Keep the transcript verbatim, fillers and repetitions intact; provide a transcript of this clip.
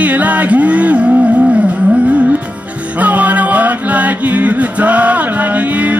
Like you. I wanna walk like you, talk like you.